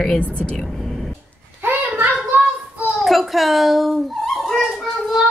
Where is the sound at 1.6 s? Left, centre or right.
Right.